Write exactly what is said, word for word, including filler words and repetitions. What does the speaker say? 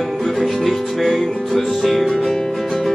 Wird mich nichts mehr interessieren.